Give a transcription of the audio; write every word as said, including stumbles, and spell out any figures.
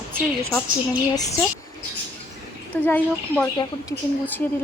এই যে সব কিনে নিয়ে এসছে। তো যাই হোক, বরকে এখন টিফিন গুছিয়ে দিলাম।